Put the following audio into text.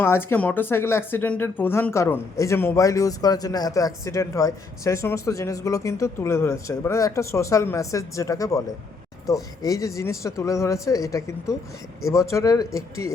আজকে মোটরসাইকেল অ্যাক্সিডেন্টের প্রধান কারণ এই যে মোবাইল ইউজ করার জন্য এত অ্যাক্সিডেন্ট হয়, সেই সমস্ত জিনিসগুলো কিন্তু তুলে ধরেছে, মানে একটা সোশ্যাল মেসেজ যেটাকে বলে। তো এই যে জিনিসটা তুলে ধরেছে, এটা কিন্তু এবছরের একটি।